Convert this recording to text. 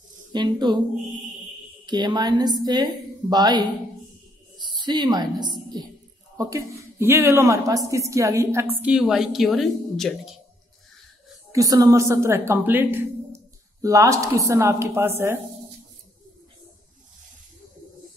Into k minus a by c minus a. Okay, ये value हमारे पास किसकी आ गई, एक्स की, वाई की और जेड की। Question number 17 complete. Last question आपके पास है।